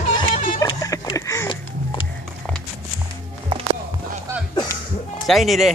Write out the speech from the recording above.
Siya ini deh.